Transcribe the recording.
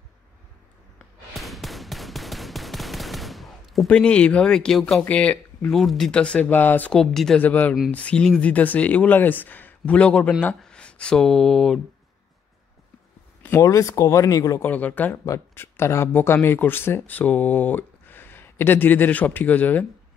ওপেনে এইভাবে কেউ কাউকে লুট দিতেছে বা স্কোপ দিতেছে বা সিলিংস দিতেছে, এগুলো গাইস ভুলেও করবেন না। So always cover নিয়ে এগুলো করা দরকার, বাট তারা বোকামি করছে। সো এটা ধীরে ধীরে সব ঠিক হয়ে যাবে।